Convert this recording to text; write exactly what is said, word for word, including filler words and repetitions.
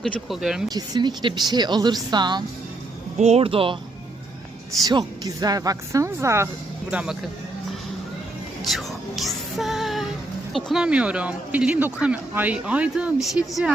Gıcık oluyorum. Kesinlikle bir şey alırsam bordo. Çok güzel, baksanıza. Buradan bakın. Çok güzel. Dokunamıyorum. Bildiğin dokunamıyorum. Ay Aydın, bir şey diyeceğim.